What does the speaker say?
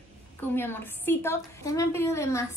Con mi amorcito. Ustedes me han pedido demasiado.